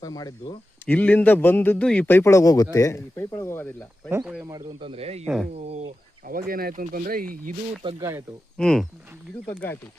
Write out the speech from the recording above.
ಮಾಡಿದ್ದು. ಇಲ್ಲಿಂದ ಬಂದದ್ದು ಈ ಪೈಪ್ ಒಳಗೆ ಹೋಗುತ್ತೆ. ಈ ಪೈಪ್ ಒಳಗೆ ಹೋಗೋದಿಲ್ಲ. ಪೈಪ್ ಒಳಗೆ ಮಾಡುದು ಅಂತಂದ್ರೆ ಇದು ಅವಾಗ ಏನಾಯ್ತು ಅಂತಂದ್ರೆ ಇದು ತಗ್ಗಾಯ್ತು. ಇದು ತಗ್ಗಾಯ್ತು.